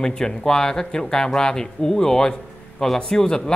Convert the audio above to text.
Mình chuyển qua các chế độ camera thì ú rồi, còn là siêu giật.